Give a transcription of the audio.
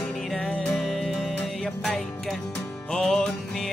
Sinine ja päike on nii.